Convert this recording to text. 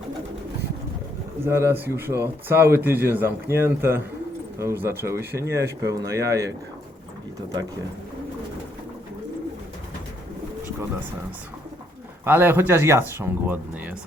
Zaraz już o cały tydzień zamknięte. To już zaczęły się nieść, pełno jajek. I to takie... Szkoda sensu. Ale chociaż jastrząb głodny jest.